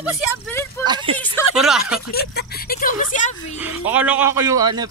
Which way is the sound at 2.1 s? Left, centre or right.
Left.